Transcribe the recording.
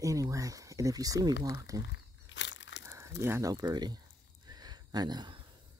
Anyway, and if you see me walking, yeah, I know, Birdie. I know.